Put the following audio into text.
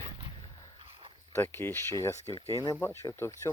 Такий ще я скільки і не бачив, то в цьому.